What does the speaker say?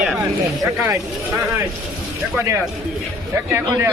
61, 60, 71, 171.